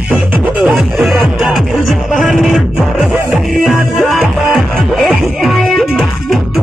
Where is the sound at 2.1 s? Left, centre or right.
Centre.